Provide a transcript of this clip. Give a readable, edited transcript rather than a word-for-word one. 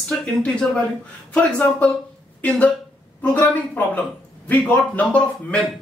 Integer value. For example, in the programming problem, we got number of men.